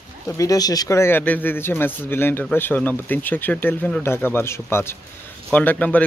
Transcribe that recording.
তো ভিডিও শেষ করে অ্যাড্রেস দিয়ে দিচ্ছি, message Bilal enterprise, showroom নম্বর 361, telephone road, Dhaka 1205। Contact number.